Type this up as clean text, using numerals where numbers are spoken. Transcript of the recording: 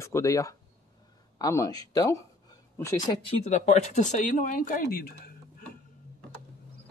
Ficou daí, ó, a mancha. Então, não sei se é tinta da porta dessa aí, não é encardido.